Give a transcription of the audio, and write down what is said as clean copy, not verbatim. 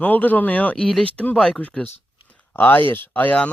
Ne oldu Romeo? İyileşti mi baykuş kız? Hayır, ayağına.